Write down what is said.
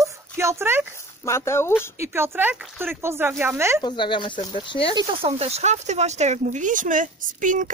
Piotrek, Mateusz i Piotrek, których pozdrawiamy. Pozdrawiamy serdecznie. I to są też hafty właśnie, tak jak mówiliśmy, spinka.